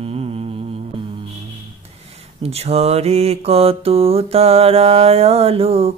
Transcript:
ঝরে কত তারায়।